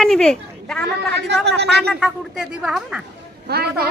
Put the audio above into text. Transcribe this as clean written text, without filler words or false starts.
নিবে। আমার টাকা দিব হবে না, পান্ডা ঠাকুরতে দিব হবে না।